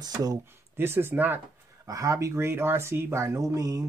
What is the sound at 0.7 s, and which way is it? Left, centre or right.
Speech, right.